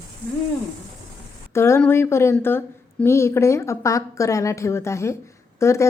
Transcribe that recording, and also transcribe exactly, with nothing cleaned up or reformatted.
तळण होईपर्यंत मी इकडे पाक करायला ठेवत आहे. तर त्या.